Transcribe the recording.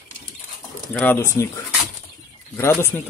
Градусник. Градусник.